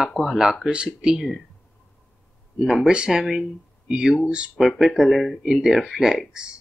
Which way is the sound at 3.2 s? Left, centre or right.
Centre.